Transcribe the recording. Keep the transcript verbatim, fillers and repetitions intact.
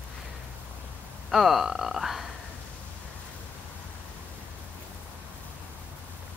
Oh.